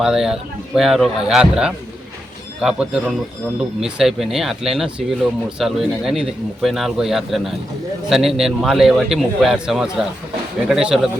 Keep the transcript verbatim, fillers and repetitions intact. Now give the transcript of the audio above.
పాదయా ముప్పై ఆరు యాత్ర. కాకపోతే రెండు రెండు మిస్ అయిపోయినాయి. అట్లయినా సివిల్ మూడు సార్లు పోయినా కానీ ఇది ముప్పై నాలుగో యాత్ర నాది. సరే, నేను మాల బట్టి ముప్పై ఆరు సంవత్సరాలు వెంకటేశ్వర్ల.